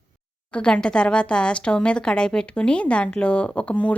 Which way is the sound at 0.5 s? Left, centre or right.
Centre.